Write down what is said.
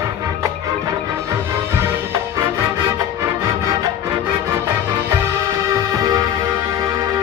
(no speech)